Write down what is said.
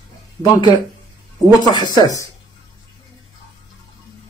Donc وتر حساس.